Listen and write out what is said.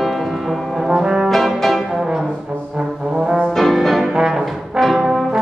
(no speech)